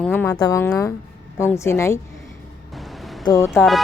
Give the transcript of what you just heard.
মাথাভাঙ্গা পৌঁছি নাই। তো তার।